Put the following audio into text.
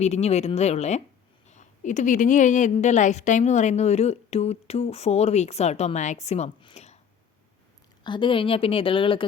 വിരിഞ്ഞ് വരുന്നതേ ഉള്ളേ. ഇത് വിരിഞ്ഞ് കഴിഞ്ഞാൽ ഇതിന്റെ ലൈഫ് ടൈം എന്ന് പറയുന്നത് ഒരു 2 to 4 weeks ആട്ടോ മാക്സിമം. അത് കഴിഞ്ഞാൽ പിന്നെ ഇതളുകളൊക്കെ.